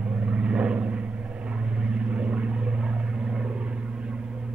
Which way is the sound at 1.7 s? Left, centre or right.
Right.